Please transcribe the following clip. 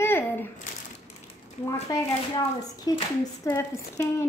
Good. Like that, I gotta get all this kitchen stuff, this canned.